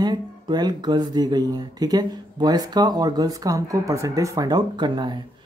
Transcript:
12 girls दी गई हैं, ठीक है। बॉयज़ का और गर्ल्स का हमको percentage find out करना है।